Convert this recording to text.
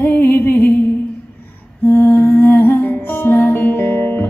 Baby, the landslide.